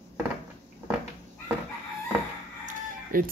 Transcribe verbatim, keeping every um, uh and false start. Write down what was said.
It's